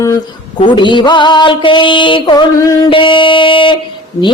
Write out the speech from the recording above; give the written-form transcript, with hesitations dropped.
குடி வாழ்க்கை கொண்டு.